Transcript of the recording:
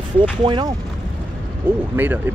4.0. Oh, it